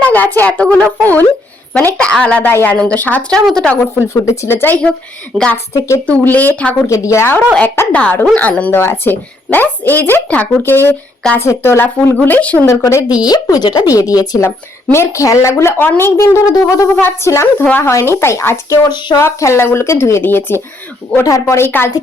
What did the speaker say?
গাছে এতগুলো ফুল, মানে একটা আলাদাই আনন্দ। 7টার মতো টগর ফুল ফুটেছিল। যাই হোক, গাছ থেকে তুলে ঠাকুরকে দেওয়ারও একটা দারুণ আনন্দ আছে। ব্যাস, এই যে ঠাকুরকে গাছের তোলা ফুলগুলোই সুন্দর করে দিয়ে পুজোটা দিয়ে দিয়েছিলাম। মেয়ের খেলনাগুলো অনেক দিন ধরে ধোবো ধোবো ভাবছিলাম, ধোয়া হয়নি, তাই আজকে ওর সব খেলনাগুলোকে ধুয়ে দিয়েছি। ওঠার পরেই কাল থেকে।